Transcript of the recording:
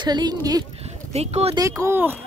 चलेंगे. देखो देखो.